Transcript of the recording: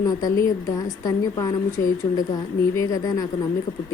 నా తల్లి యొద్ద స్తన్యపానము చేయుచుండగా నీవే గదా నాకు నమ్మిక.